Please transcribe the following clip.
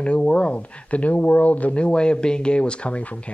New world. The new world, the new way of being gay was coming from Canada.